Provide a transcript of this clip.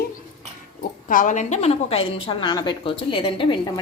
కావాలంటే మనకు ఒక 5 నిమిషాలు నానబెట్టుకోవచ్చు, లేదంటే వెంటనే.